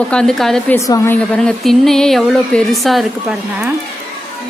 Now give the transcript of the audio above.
உட்காந்து கதை பேசுவாங்க. இங்கே பாருங்கள், திண்ணையே எவ்வளோ பெருசாக இருக்குது பாருங்கள்.